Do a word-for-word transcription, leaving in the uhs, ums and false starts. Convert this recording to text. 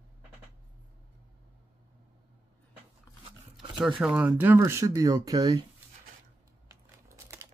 South Carolina, Denver should be okay.